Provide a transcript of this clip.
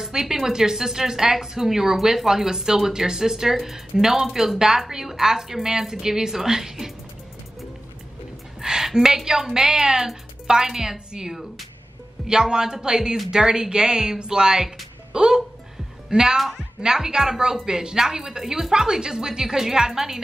Sleeping with your sister's ex whom you were with while he was still with your sister. No one feels bad for you. Ask your man to give you some money. Make your man finance you. Y'all wanted to play these dirty games like, ooh, now he got a broke bitch. Now he was probably just with you because you had money.